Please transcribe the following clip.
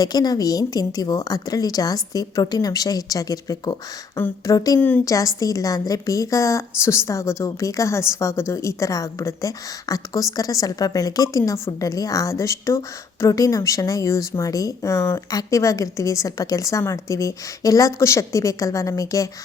ಅದಕ್ಕೆ ನಾವು ಏನು ತಿಂತೀವೋ ಅದರಲ್ಲಿ ಜಾಸ್ತಿ ಪ್ರೋಟೀನ್ ಅಂಶ ಹೆಚ್ಚಾಗಿರಬೇಕು. ಪ್ರೋಟೀನ್ ಜಾಸ್ತಿ ಇಲ್ಲ ಅಂದರೆ ಬೇಗ ಸುಸ್ತಾಗೋದು, ಬೇಗ ಹಸಿವಾಗೋದು ಈ ಥರ ಆಗಿಬಿಡುತ್ತೆ. ಅದಕ್ಕೋಸ್ಕರ ಸ್ವಲ್ಪ ಬೆಳಗ್ಗೆ ತಿನ್ನೋ ಫುಡ್ಡಲ್ಲಿ ಆದಷ್ಟು ಪ್ರೋಟೀನ್ ಅಂಶನ ಯೂಸ್ ಮಾಡಿ. ಆ್ಯಕ್ಟಿವ್ ಆಗಿರ್ತೀವಿ, ಸ್ವಲ್ಪ ಕೆಲಸ ಮಾಡ್ತೀವಿ, ಎಲ್ಲದಕ್ಕೂ ಶಕ್ತಿ ಬೇಕಲ್ವ ನಮಗೆ.